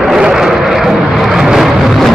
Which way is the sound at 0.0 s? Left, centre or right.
Centre.